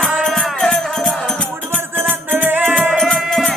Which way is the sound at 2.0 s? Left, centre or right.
Right.